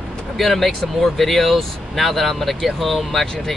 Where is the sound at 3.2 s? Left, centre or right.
Centre.